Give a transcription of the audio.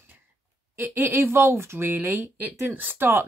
It evolved really. It didn't start